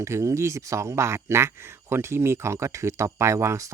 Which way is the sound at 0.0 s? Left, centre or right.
Right.